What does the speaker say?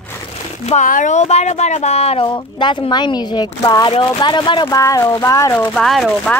Bottle, bottle, bottle, bottle. That's my music. Bottle, bottle, bottle, bottle, bottle, bottle, bottle.